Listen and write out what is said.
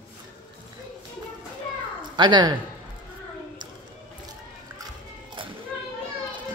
Ajde.